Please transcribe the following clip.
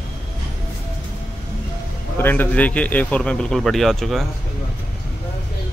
Print देखिए A4 में बिल्कुल बढ़िया आ चुका है।